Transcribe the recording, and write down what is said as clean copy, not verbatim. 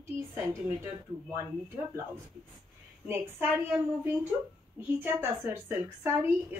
Centimeter to 1 meter blouse piece. Next saree I'm moving to Ghicha Tasar silk saree.